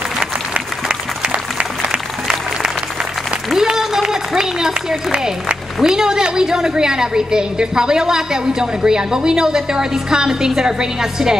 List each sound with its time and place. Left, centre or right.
1.3 s applause: right
3.5 s a sound: centre
5.2 s a woman's voice: centre